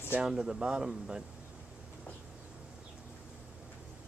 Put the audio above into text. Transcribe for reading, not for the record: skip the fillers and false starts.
Down to the bottom, but.